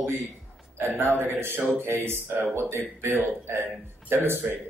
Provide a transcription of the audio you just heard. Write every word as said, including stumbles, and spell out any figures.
Week, and now they're going to showcase uh, what they've built and demonstrate.